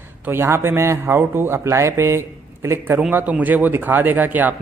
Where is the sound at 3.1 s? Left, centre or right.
Right.